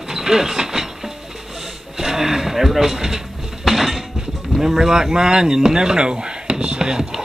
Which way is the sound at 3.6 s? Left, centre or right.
Centre.